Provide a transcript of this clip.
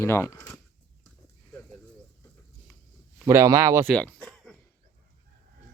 พี่น้อง บ่ได้เอามาบ่เสือก